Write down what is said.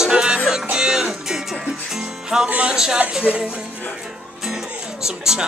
Time again, how much I care. Sometimes.